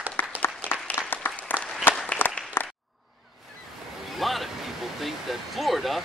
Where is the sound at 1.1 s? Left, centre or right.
Left.